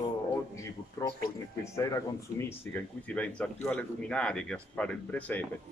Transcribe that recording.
Oggi purtroppo in questa era consumistica in cui si pensa più alle luminarie che a fare il presepe,